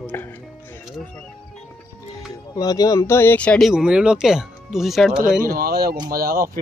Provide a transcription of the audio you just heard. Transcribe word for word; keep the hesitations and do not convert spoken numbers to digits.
बाकी हम तो एक साइड ही घूम रहे लोग के, दूसरी साइड तो गए नहीं। घूमा जाएगा।